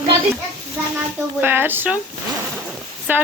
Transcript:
Занадто Першу.